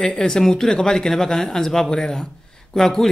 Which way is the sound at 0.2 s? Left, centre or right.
Centre.